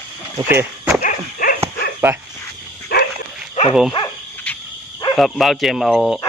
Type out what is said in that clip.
โอเค ไป ครับผม ครับบ่าวเจมส์เอา